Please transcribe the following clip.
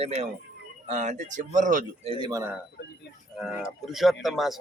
మేము అంటే చివరి రోజు ఇది మన పురుషోత్తమ మాసం.